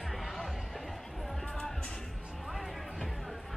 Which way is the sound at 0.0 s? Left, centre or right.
Centre.